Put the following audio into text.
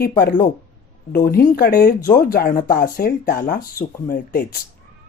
की परलोक दोन्हींकडे जो जाणता असेल त्याला सुख मिळतेच.